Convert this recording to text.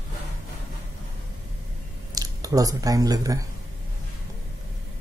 थोड़ा सा टाइम लग रहा है।